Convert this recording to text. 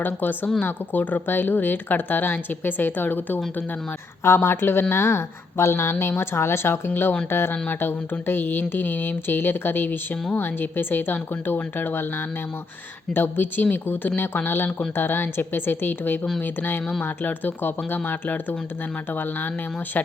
కోసం నాకు ₹1 కోటి రేటు కడతారా అని చెప్పేసి అయితే అడుగుతూ ఉంటుందన్నమాట. ఆ మాటలు విన్న వాళ్ళ నాన్న ఏమో చాలా షాకింగ్లో ఉంటారనమాట. ఉంటుంటే ఏంటి నేనేం చేయలేదు కదా ఈ విషయము అని చెప్పేసి అయితే అనుకుంటూ ఉంటాడు వాళ్ళ నాన్న ఏమో. డబ్బు ఇచ్చి మీ కూతుర్నే కొనాలనుకుంటారా అని చెప్పేసి అయితే ఇటువైపు మిథున ఏమో మాట్లాడుతూ కోపంగా మాట్లాడుతూ ఉంటుందన్నమాట. వాళ్ళ నాన్న ఏమో.